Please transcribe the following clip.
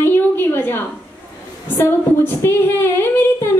की वजह। सब पूछते हैं मेरी।